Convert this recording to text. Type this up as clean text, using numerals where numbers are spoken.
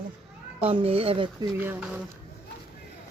Bamyayı evet büyüğe alalım.